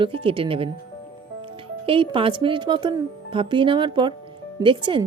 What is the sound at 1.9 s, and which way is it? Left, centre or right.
A woman's voice, centre.